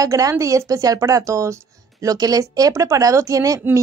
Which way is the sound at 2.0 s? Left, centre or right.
Right.